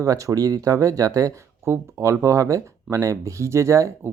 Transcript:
বা ছড়িয়ে দিতে হবে, যাতে খুব অল্পভাবে মানে ভিজে যায়।